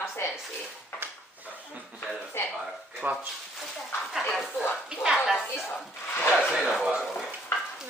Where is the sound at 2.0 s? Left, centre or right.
Left.